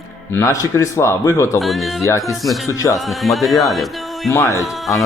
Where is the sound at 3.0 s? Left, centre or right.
Centre.